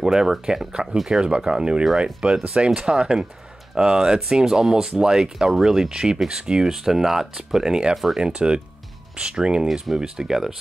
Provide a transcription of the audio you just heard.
Whatever, who cares about continuity, right? But at the same time, it seems almost like a really cheap excuse to not put any effort into stringing these movies together.